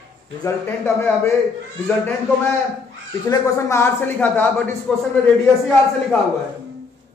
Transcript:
Resultant हमें अभी resultant को मैं पिछले क्वेश्चन में आर से लिखा था, बट इस क्वेश्चन में radius he are से लिखा हुआ है।